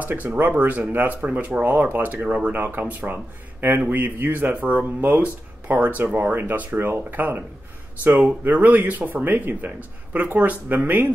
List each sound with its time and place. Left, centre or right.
0.0 s a man's voice: right
2.5 s a man's voice: right
8.5 s a man's voice: right